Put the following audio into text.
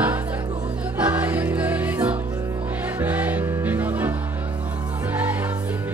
À courte paille que les anges font merveille. Et quand on